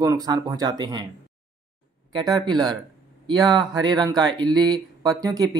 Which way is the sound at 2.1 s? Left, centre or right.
Centre.